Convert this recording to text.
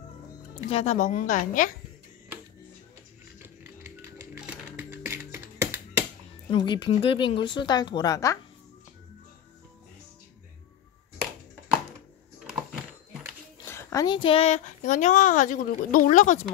이제 다 먹은 거 아니야? 여기 빙글빙글 수달 돌아가? 아니, 재하야, 이건 형아가 가지고 놀고. 너 올라가지 마.